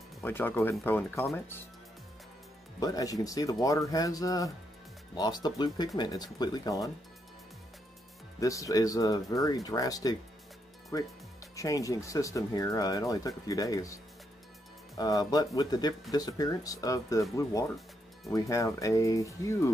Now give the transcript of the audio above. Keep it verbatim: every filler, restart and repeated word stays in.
Which I'll go ahead and throw in the comments. But as you can see, the water has uh, lost the blue pigment. It's completely gone. This is a very drastic, quick changing system here. Uh, it only took a few days. Uh, but with the disappearance of the blue water, we have a huge